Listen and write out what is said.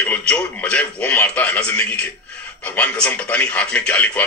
लो, जो मजे वो मारता है ना जिंदगी के, भगवान कसम पता नहीं हाथ में क्या लिखवा।